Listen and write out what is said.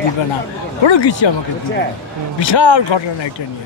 দিবে না, কোনো কিছু আমাকে দিবে না। বিশাল ঘটনা এটা নিয়ে।